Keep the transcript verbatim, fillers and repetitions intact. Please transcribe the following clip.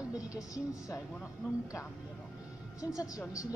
Alberi che si inseguono non cambiano. Sensazioni sulle.